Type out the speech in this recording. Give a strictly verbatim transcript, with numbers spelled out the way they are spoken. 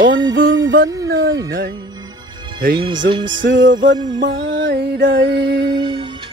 Còn vương vấn nơi này, hình dung xưa vẫn mãi đây.